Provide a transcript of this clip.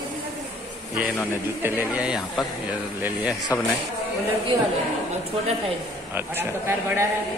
ये इन्होंने जूते ले लिए यहाँ पर, ये ले लिए सबने। वो लड़की वाले हैं और छोटा साइज। अच्छा। और आपका पैर बड़ा है।